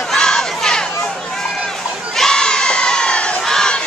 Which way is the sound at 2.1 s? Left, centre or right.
Centre.